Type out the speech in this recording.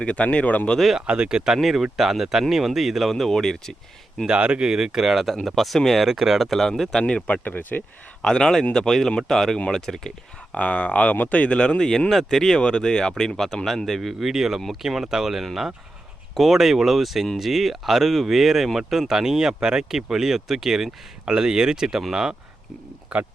இதுக்கு தண்ணீர் விடும்போது அதுக்கு தண்ணீர் விட்டு அந்த தண்ணி வந்து இதில் வந்து ஓடிருச்சு. இந்த அருகு இருக்கிற இடத்த, இந்த பசுமையாக இருக்கிற இடத்துல வந்து தண்ணீர் பட்டுருச்சு. அதனால் இந்த பகுதியில் மட்டும் அருகு முளைச்சிருக்கு. ஆக மொத்தம் இதிலேருந்து என்ன தெரிய வருது அப்படின்னு பார்த்தோம்னா, இந்த வீடியோவில் முக்கியமான தகவல் என்னென்னா, கோடை உழவு செஞ்சு அருகு வேரை மட்டும் தனியாக பிறக்கி வெளியே தூக்கி அல்லது எரிச்சிட்டோம்னா.